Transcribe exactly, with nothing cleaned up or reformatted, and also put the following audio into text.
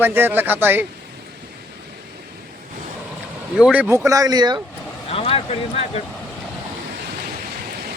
पंचायतला खाता आहे. एवढी भूक लागली आहे. माझ्याकडे माझ्याकडे.